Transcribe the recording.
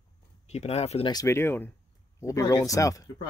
Keep an eye out for the next video, and we'll be rolling south.